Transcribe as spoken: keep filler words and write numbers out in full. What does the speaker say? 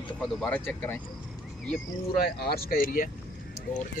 दफ़ा दोबारा चेक कराएं, ये पूरा आर्च का एरिया है और।